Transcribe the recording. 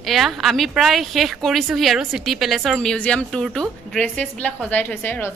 এয়া আমি প্ৰায় শেষ কৰিছোহি আৰু চিটি পেলেচৰ মিউজিয়াম টুৰটো। ড্ৰেছেছবিলাক সজাই থৈছে। ৰজা।